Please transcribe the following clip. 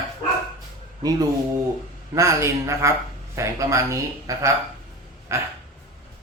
นี่ดูหน้าเลนส์นะครับ แสงประมาณนี้นะครับ อ่ะ